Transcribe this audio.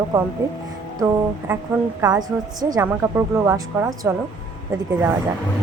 Complete. তো এখন কাজ হচ্ছে জামা কাপড়গুলো ওয়াশ করা। চলো ওদিকে যাওয়া যাক।